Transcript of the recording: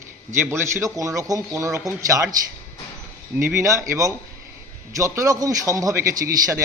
যে বলেছিল কোনো রকম চার্জ নিবি না এবং যত রকম সম্ভব একে চিকিৎসা দেওয়া।